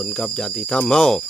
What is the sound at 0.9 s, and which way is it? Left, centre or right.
Speech, centre.